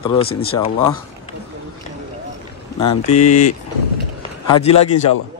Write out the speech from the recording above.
Terus insya Allah nanti haji lagi insya Allah.